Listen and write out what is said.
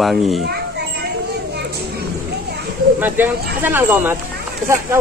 Mat, jangan kesana kau, Mat. Kesana.